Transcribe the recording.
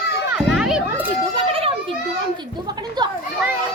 લાવી, આમ સીધું પકડી, આમ સીધું, આમ સીધું પકડીને જો.